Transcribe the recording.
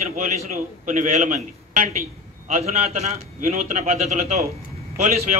పోలీసులు కొన్ని వేల మంది. ఇలాంటి అధునాతన వినూత్న పద్ధతులతో పోలీసు.